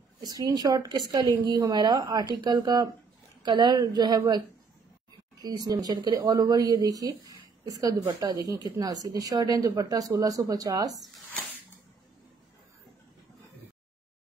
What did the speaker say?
Screenshot किसका लेंगी हमारा? आर्टिकल का कलर जो है वो प्लीज मेंशन करें। ऑल ओवर ये देखिए, इसका दुपट्टा देखिए कितना हसीन है। Shirt and dupatta 1650।